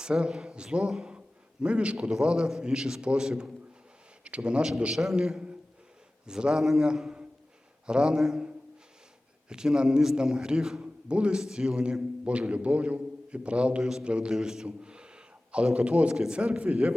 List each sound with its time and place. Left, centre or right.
0.0 s a man's voice: centre
16.1 s a man's voice: centre
16.4 s a man's voice: right